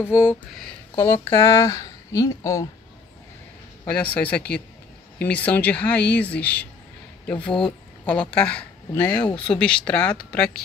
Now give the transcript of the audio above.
Eu vou colocar em, ó, olha só isso aqui, emissão de raízes. Eu vou colocar, né, o substrato para que